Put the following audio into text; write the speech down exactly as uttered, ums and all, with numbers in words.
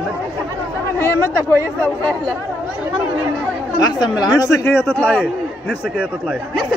هي مادة كويسة وسهلة. الحمد لله. أحسن من العربي. نفسك هي تطلع إيه؟ نفسك هي تطلع إيه؟ نفسي.